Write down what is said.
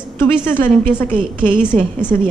¿Tú viste la limpieza que hice ese día?